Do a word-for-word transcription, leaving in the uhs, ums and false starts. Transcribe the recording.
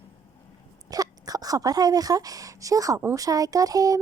ขอขอพระทัยไหมคะ ชื่อขององค์ชายก็เท่